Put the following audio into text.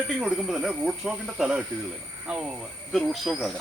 Cutting കൊടുക്കുമ്പോൾ തന്നെ root സ്റ്റോക്കിന്റെ തല കട്ട് ചെയ്ത് കളയണം. ഇത് റൂട്ട് സ്റ്റോക്കാണ്.